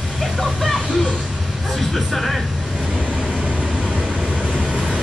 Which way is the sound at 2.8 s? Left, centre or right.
Right.